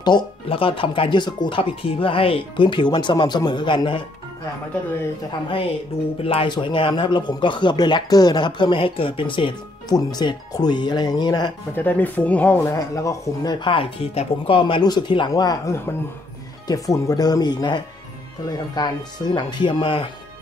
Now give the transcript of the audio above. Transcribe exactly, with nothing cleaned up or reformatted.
โต๊ะ แล้วก็ทำการยึดสกรูทับอีกทีเพื่อให้พื้นผิวมันสม่ำเสมอกันนะฮะอ่ามันก็เลยจะทำให้ดูเป็นลายสวยงามนะครับ แล้วผมก็เคลือบด้วยแลกเกอร์นะครับ เพื่อไม่ให้เกิดเป็นเศษฝุ่นเศษขลุ่ยอะไรอย่างนี้นะฮะมันจะได้ไม่ฟุ้งห้องนะฮะแล้วก็คลุมด้วยผ้าอีกที แต่ผมก็มารู้สึกทีหลังว่าเออมัน เก็บฝุ่นกว่าเดิมอีกนะฮะก็เลยทำการซื้อหนังเทียมมา